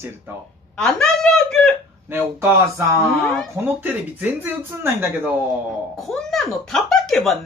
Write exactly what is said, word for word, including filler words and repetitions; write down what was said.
てると。アナロね、お母さん、このテレビ全然映んないんだけど。こんなの叩けば。